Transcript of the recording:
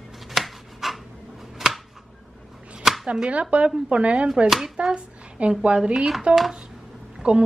También la pueden poner en rueditas, en cuadritos, como